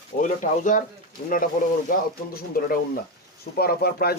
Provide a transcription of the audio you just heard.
ওইলো trouser, উন্নাটা follow করুকা, অত্যন্ত সুন্দর এটা উন্না। Super offer price.